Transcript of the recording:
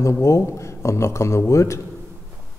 The wall, I'll knock on the wood.